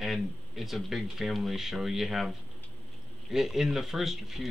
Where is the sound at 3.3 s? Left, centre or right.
Centre.